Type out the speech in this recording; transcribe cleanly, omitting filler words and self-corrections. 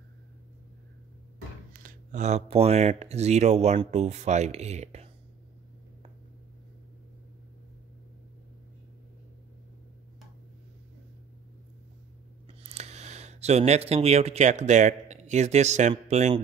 0.01258. So next thing we have to check that is this sampling